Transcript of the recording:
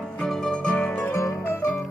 (no speech)